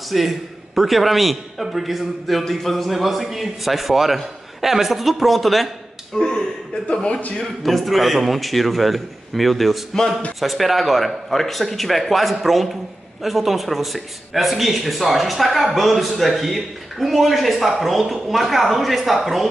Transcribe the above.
Você. Por que pra mim? É porque eu tenho que fazer uns negócios aqui. Sai fora. É, mas tá tudo pronto, né? Ele tomou um tiro. O cara tomou um tiro, velho. Meu Deus. Mano. Só esperar agora. A hora que isso aqui tiver quase pronto, nós voltamos pra vocês. É o seguinte, pessoal, a gente tá acabando isso daqui. O molho já está pronto, o macarrão já está pronto.